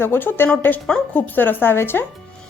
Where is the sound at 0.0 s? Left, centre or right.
Left.